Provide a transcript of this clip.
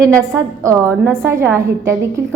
ते नसा ज्या आहेत त्या देखील.